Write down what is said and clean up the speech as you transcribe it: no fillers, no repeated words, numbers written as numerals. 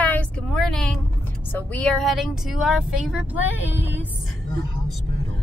Guys, good morning. So we are heading to our favorite place. The hospital.